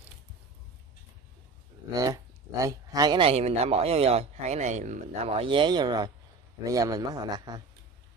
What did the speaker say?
Nè, đây, hai cái này thì mình đã bỏ vô rồi, hai cái này mình đã bỏ dế vô rồi. Bây giờ mình bắt đầu đặt ha.